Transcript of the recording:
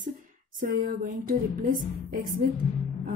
So you are going to replace x with